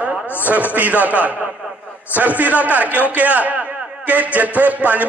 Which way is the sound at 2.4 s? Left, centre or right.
Right.